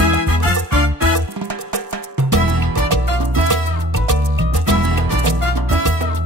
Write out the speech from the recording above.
(no speech)